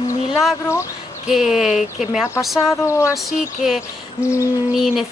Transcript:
Milagro que me ha pasado así, que ni.